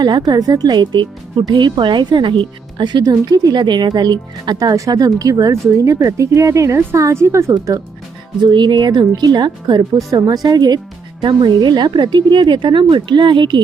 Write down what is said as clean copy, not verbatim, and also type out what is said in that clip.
कर्जतला येते, कुठेही पळायचं नाही अशी धमकी तिला देण्यात आली. आता अशा धमकीवर जुईने प्रतिक्रिया देणं साहजिकच होतं. जुईने या धमकीला खरपूस समाचार घेत त्या महिलेला प्रतिक्रिया देताना म्हटलं आहे की,